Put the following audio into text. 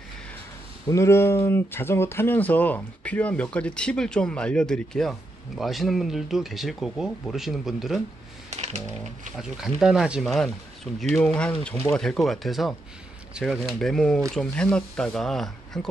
오늘은 자전거 타면서 필요한 몇 가지 팁을 좀 알려드릴게요. 뭐 아시는 분들도 계실 거고 모르시는 분들은 아주 간단하지만 좀 유용한 정보가 될 것 같아서 제가 그냥 메모 좀 해놨다가.